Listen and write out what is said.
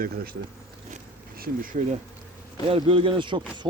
Arkadaşlar. Şimdi şöyle, eğer bölgeniz çok soğuk.